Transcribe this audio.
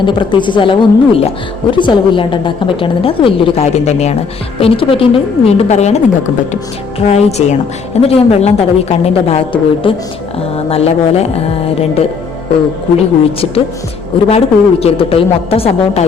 പ്രത്യേകിച്ച് ചിലവൊന്നുമില്ല. ഒരു ചിലവില്ലാണ്ട് ഉണ്ടാക്കാൻ പറ്റുകയാണെന്നുണ്ടെങ്കിൽ അത് വലിയൊരു കാര്യം തന്നെയാണ്. അപ്പോൾ എനിക്ക് പറ്റിയിട്ടുണ്ടെങ്കിൽ വീണ്ടും പറയുകയാണെങ്കിൽ നിങ്ങൾക്കും പറ്റും, ട്രൈ ചെയ്യണം. എന്നിട്ട് ഞാൻ വെള്ളം തടവി കണ്ണിന്റെ ഭാഗത്ത് പോയിട്ട് നല്ലപോലെ രണ്ട് കുഴി കുഴിച്ചിട്ട്, ഒരുപാട് കുഴി കുഴിക്കരുത് കേട്ടോ, ഈ മൊത്തം സംഭവം.